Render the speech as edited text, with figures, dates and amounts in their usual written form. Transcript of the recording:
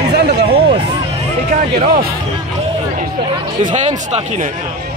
He's under the horse. He can't get off. His hand's stuck in it.